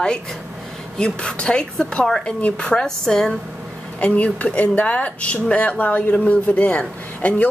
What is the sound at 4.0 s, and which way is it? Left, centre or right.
Speech, left.